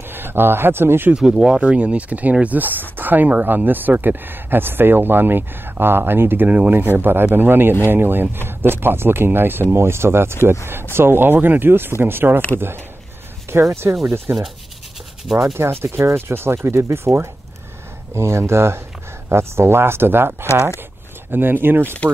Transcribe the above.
Had some issues with watering in these containers. This timer on this circuit has failed on me. I need to get a new one in here, but I've been running it manually, and this pot's looking nice and moist, so that's good. So all we're going to do is we're going to start off with the carrots here. We're just going to broadcast the carrots just like we did before. And that's the last of that pack. And then intersperse.